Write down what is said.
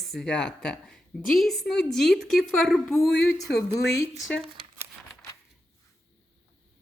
Свята. Дійсно, дітки фарбують обличчя.